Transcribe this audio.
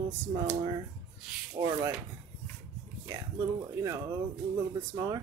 Smaller, or like, yeah, little, you know, a little bit smaller.